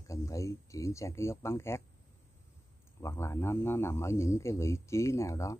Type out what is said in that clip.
Cần phải chuyển sang cái góc bắn khác, hoặc là nó nằm ở những cái vị trí nào đó.